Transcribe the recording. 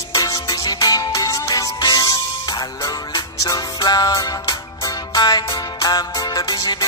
Biz, busy bee, biz, biz, biz. Hello, little flower. I am a busy bee.